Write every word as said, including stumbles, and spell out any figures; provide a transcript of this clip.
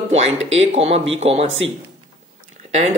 Point A comma B comma C and.